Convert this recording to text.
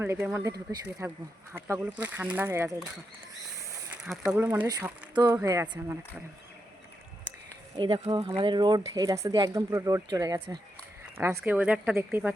লেপের মধ্যে ঢুকে শুয়ে থাকবো। হাত পাগুলো পুরো ঠান্ডা হয়ে গেছে, দেখো হাত পাগুলো মনে হয় শক্ত হয়ে গেছে আমার একবারে। এই দেখো আমাদের রোড, এই রাস্তা দিয়ে একদম পুরো রোড চলে গেছে। আর আজকে ওয়েদারটা দেখতেই পাচ্ছ।